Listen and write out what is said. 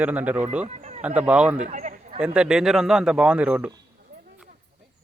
ఉందంటే రోడ్డు అంత బాగుంది. ఎంత డేంజర్ ఉందో అంత బాగుంది రోడ్డు.